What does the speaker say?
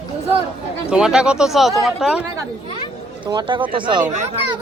তোমারটা কত চাও? তোমারটা কত চাও?